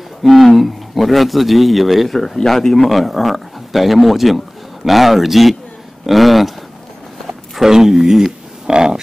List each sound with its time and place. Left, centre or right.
0.2 s speech: centre
2.1 s speech: centre
7.6 s speech: centre
8.6 s a sound: centre